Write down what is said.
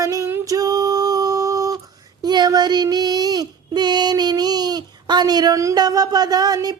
గమనించు. ఎవరిని దేనిని అని రెండవ పదాన్ని.